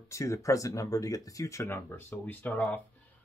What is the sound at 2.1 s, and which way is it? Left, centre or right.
Speech, left.